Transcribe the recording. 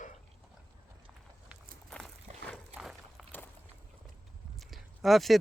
Afiyet.